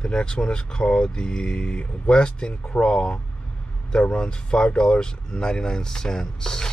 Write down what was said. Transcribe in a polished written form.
The next one is called the Westin Craw that runs $5.99.